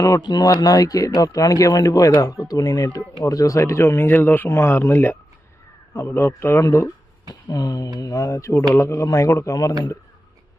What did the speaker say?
റോട്ടിൽ നിന്ന് പറഞ്ഞ വഴിക്ക് ഡോക്ടറെ കാണിക്കാൻ വേണ്ടി പോയതാ കൊത്തുപണീനായിട്ട്. കുറച്ച് ദിവസമായിട്ട് ചുമയും ജലദോഷം മാറുന്നില്ല. അപ്പോൾ ഡോക്ടറെ കണ്ടു. ചൂടുവെള്ളമൊക്കെ നന്നായി കൊടുക്കാൻ പറഞ്ഞിട്ടുണ്ട്.